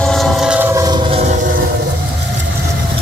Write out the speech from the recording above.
(no speech)